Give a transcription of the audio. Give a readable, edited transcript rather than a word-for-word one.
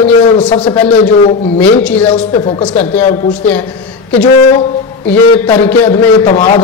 और सबसे पहले जो मेन चीज़ है उस पर फोकस करते हैं और पूछते हैं कि जो ये तहरीक अदम एतमाद।